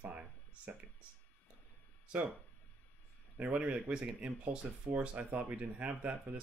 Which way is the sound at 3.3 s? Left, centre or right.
Right.